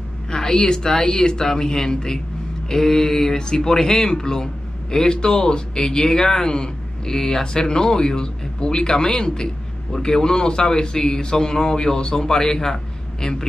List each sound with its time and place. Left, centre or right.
0.3 s a woman's voice: centre
1.4 s a sound: centre
4.1 s a man's voice: left